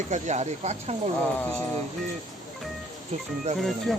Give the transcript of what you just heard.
까지 알이 꽉 찬 걸로 드시는지 좋습니다. 그렇죠?